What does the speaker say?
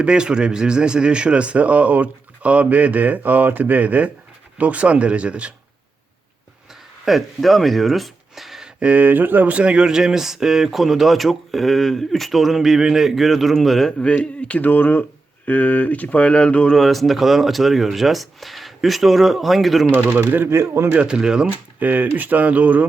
B soruyor bize. Bizden istediği şurası A, B, D, A artı B, D 90 derecedir. Evet, devam ediyoruz. Çocuklar, bu sene göreceğimiz konu daha çok üç doğrunun birbirine göre durumları ve iki paralel doğru arasında kalan açıları göreceğiz. Üç doğru hangi durumlarda olabilir? Bir onu bir hatırlayalım. Üç tane doğru.